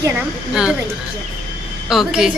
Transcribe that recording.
Okay.